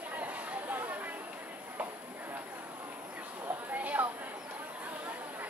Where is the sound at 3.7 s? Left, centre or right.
Right.